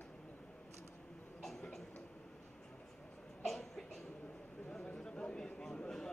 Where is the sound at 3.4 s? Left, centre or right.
Centre.